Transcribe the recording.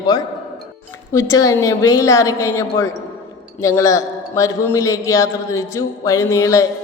ഉച്ച കഴിഞ്ഞ് വെയിലാറിക്കഴിഞ്ഞപ്പോൾ ഞങ്ങൾ മരുഭൂമിയിലേക്ക് യാത്ര തിരിച്ചു. വഴി നീളെ.